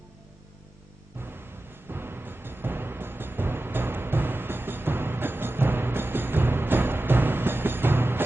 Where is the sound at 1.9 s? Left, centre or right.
Right.